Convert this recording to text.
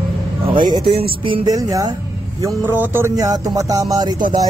Okay, ito yung spindle niya. Yung rotor niya tumatama rito dahil